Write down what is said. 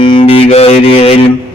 بغير علم.